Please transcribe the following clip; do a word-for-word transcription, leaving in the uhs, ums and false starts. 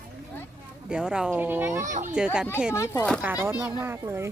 เดี๋ยวเรา เจอกันแค่นี้พออากาศร้อนมาก ๆ เลย